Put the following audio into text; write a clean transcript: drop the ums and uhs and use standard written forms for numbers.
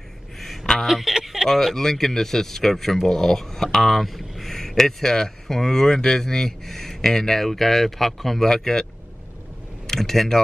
Link in the description below. It's when we were in Disney and we got a popcorn bucket, a $10.